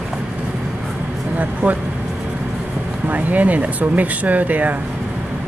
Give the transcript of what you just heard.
And I put my hand in it, so make sure they are.